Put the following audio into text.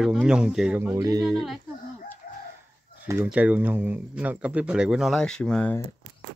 Zoo nyoog ces zoo nkaus li tsis zoo caij zoo nyoog, koj peb pam le kuv noj laib sis mas.